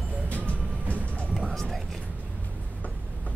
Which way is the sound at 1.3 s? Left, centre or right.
Centre.